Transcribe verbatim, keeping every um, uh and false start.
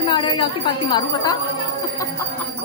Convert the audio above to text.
मैं आड़े आलती पालती मारू बता।